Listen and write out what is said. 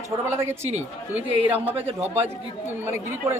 ছোটবেলা থেকে চিনি, তুমি যে এইরকমভাবে যে ঢব্বাজ মানে গিরি করে।